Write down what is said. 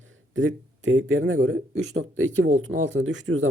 Dediklerine göre 3.2 voltun altına düştüğü zaman.